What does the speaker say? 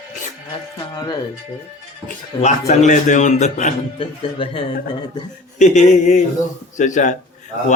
वास चांगला येतोय. वास चांगला येतोय म्हणतो. नंतर ते बाहेर. शशांक.